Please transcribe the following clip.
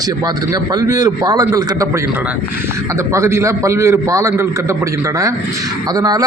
பார்த்துட்டுங்க. பல்வேறு பாலங்கள் கட்டப்படுகின்றன. அந்த பகுதியில் பல்வேறு பாலங்கள் கட்டப்படுகின்றன. அதனால்.